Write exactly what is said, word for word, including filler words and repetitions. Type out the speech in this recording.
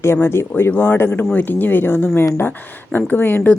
മതി. ഒരുപാട് അങ്ങോട്ട് മൊരിഞ്ഞ് വരുമൊന്നും വേണ്ട. നമുക്ക് വേണ്ട.